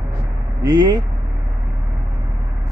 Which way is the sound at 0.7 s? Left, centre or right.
Right.